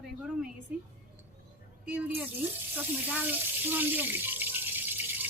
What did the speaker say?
গরম হয়ে গেছে, তেল দিয়ে দিই। প্রথমে ডাল ফোড়ন দিয়ে দিই।